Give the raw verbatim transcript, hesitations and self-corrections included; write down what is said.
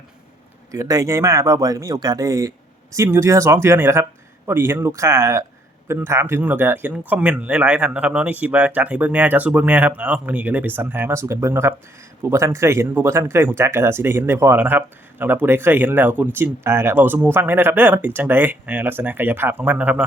เกิดได้ใหญ่มาบ่าวบอยก็มีโอกาสได้ซิมอยู่เทื่อสองเทื่อนี่แหละครับพอดีเห็นลูกค้าเพิ่นถามถึงแล้วก็เห็นคอมเมนต์หลายๆท่านนะครับเนาะในคลิปว่าจัดให้เบิ่งแหน่จัดสู่เบิ่งแหน่ครับเอ้ามื้อนี้ก็เลยไปสรรหามาสู่กันเบิ่งเนาะครับผู้บ่ทันเคยเห็นผู้บ่ทันเคยรู้จักก็อาจสิได้เห็นได้พ้อแล้วนะครับสำหรับผู้ใดเคยเห็นแล้วคุ้นชินตาก็เว้าสู่หมู่ฟังแหน่เด้อครับเด้อมันเป็นจั่งใดลักษณะกายภาพของมันนะครับเนาะ